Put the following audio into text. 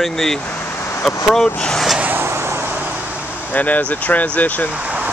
During the approach and as it transitioned.